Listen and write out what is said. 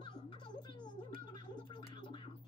Okay, you turn me in, you brag about it, you get $2,500.